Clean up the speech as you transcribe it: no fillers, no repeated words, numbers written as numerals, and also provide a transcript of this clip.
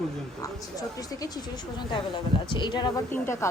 পর্যন্ত। আচ্ছা, 36 থেকে 46 পর্যন্ত অ্যাভেলেবেল আছে। এটার আবার তিনটা।